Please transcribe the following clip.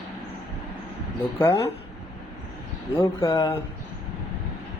Luka, Luka.